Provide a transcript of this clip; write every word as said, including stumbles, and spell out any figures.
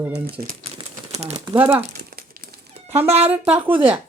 दोघांचे. हां, धरा, थांबा. अरे, टाकू द्या.